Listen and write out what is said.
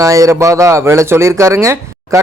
ரூபாய் தான் விலை சொல்லியிருக்காருங்க.